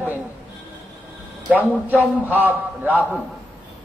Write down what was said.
পঞ্চম ভাব রাহু।